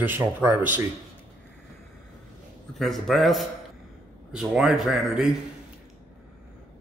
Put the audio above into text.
Additional privacy. Looking at the bath, there's a wide vanity.